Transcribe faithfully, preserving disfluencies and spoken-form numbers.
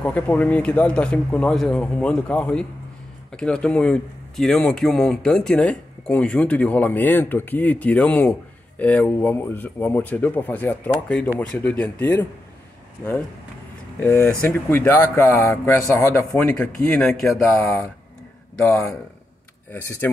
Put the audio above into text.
Qualquer probleminha que dá, ele tá sempre com nós arrumando o carro aí. Aqui nós estamos, tiramos aqui o montante, né? O conjunto de rolamento aqui, tiramos é, o, o amortecedor para fazer a troca aí do amortecedor dianteiro, né? É, sempre cuidar com, a, com essa roda fônica aqui, né? Que é da, da é, sistema.